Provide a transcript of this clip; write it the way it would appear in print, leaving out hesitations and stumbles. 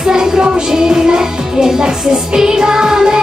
Kroužíme, jen tak si zpíváme.